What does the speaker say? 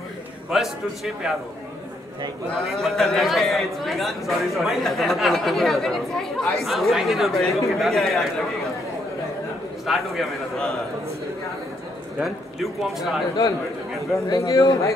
बस तुझसे प्यार हो। Sorry sorry. Start हो गया मेरा तो। Done. Lukewarm start. Done. Thank you.